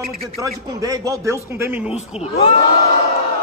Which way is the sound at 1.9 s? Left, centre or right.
Left.